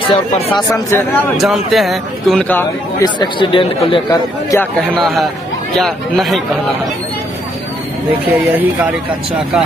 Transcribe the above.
और प्रशासन से जानते हैं कि उनका इस एक्सीडेंट को लेकर क्या कहना है, क्या नहीं कहना है। देखिए यही गाड़ी का चाका।